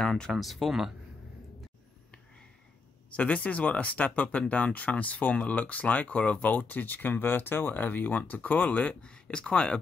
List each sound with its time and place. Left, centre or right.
0.0 s speech: centre
0.3 s speech: centre
3.1 s speech: left